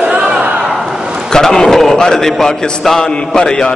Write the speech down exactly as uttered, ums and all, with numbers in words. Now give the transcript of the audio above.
करम हो अर्ज़ पाकिस्तान पर या।